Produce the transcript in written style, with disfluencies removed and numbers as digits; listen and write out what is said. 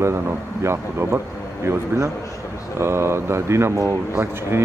Gledano jako dobar i ozbiljan, da je Dinamo praktički.